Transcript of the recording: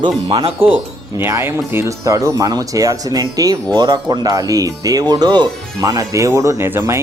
మనకు న్యాయము తీరుస్తాడు. మనము చేయాల్సిందేంటి? ఊరకుండాలి. దేవుడు మన దేవుడు నిజమైన.